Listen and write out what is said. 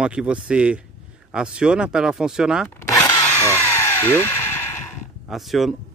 Aqui você aciona para ela funcionar. Ó, eu aciono.